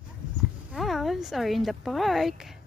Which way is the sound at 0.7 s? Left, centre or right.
Centre.